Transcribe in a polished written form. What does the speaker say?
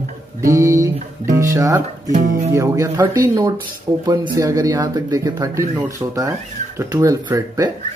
D, D sharp, E। ये हो गया 13 नोट्स। ओपन से अगर यहाँ तक देखें 13 नोट्स होता है तो 12 फ्रेट पे।